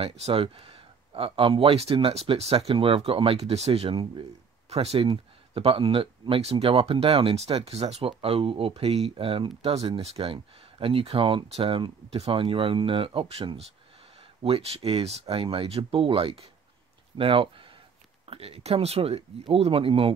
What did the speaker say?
So I'm wasting that split second where I've got to make a decision, pressing the button that makes them go up and down instead, because that's what O or P does in this game. And you can't define your own options, which is a major ball ache. Now, it comes from all the